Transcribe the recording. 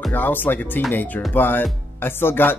I was like a teenager, but I still got